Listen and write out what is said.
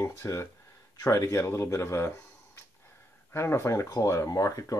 To try to get a little bit of a, I don't know if I'm going to call it a market garden.